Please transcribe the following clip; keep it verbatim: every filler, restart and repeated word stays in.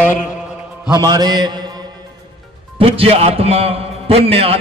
और हमारे पूज्य आत्मा पुण्य।